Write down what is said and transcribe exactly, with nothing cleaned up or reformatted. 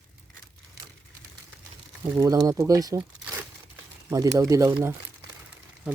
Magulang na to guys, oh. Madilaw-dilaw na.